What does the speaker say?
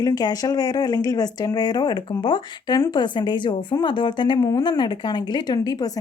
casual വെയറോ അല്ലെങ്കിൽ western വെയറോ എടുക്കുമ്പോൾ 10% ഓഫും അതുപോലെ തന്നെ മൂന്നെണ്ണം എടുക്കുകയാണെങ്കിൽ 20%